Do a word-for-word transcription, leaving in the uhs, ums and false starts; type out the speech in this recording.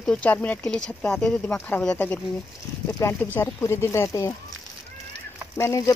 तो चार मिनट के लिए छत पे आते हैं तो दिमाग ख़राब हो जाता है गर्मी में। तो प्लांट तो बेचारे पूरे दिन रहते हैं। मैंने जब।